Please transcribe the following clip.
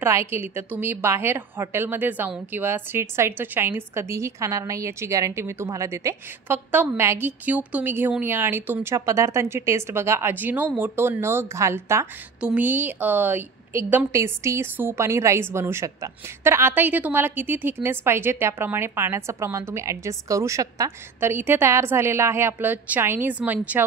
Try केली तर तुम्ही बाहेर हॉटेलमध्ये जाऊन किंवा स्ट्रीट साईडचं चायनीज कधीही खाणार नाही याची गॅरंटी मी तुम्हाला देते. फक्त मॅगी क्यूब तुम्ही घेऊन या आणि तुमच्या पदार्थांची टेस्ट बघा. अजिनोमोटो न घालता तुम्ही एकदम टेस्टी सूप आणि राईस बनवू शकता. तर आता इथे तुम्हाला किती थिकनेस पाहिजे त्याप्रमाणे पाण्याचं प्रमाण तुम्ही ॲडजस्ट करू शकता. तर इथे तयार झालेलं आहे आपलं चायनीज मंचाव.